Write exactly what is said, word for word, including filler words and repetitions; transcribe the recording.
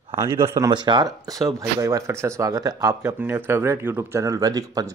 हाँ जी दोस्तों नमस्कार, सब भाई भाई बार फिर से स्वागत है आपके अपने favourite YouTube channel वैदिक पंच।